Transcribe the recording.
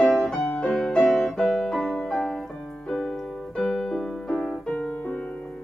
(no speech)